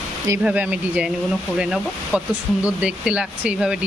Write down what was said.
এইভাবে আমি ডিজাইনগুলো করে নেব। কত সুন্দর দেখতে লাগছে এইভাবে।